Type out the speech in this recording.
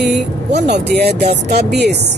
One of the elders kábíyèsí.